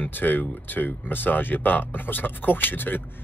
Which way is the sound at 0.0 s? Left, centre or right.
Left.